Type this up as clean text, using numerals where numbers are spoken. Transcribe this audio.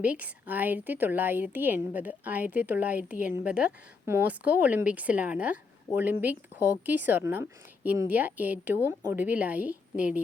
Olympics 1980. 1980 Moscow ഒളിമ്പിക്സിലാണ് Olympic hockey സ്വർണം India ഏറ്റവും ഒടുവിലായി നേടിയത്.